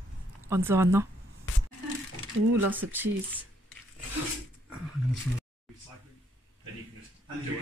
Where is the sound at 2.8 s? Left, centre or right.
Right.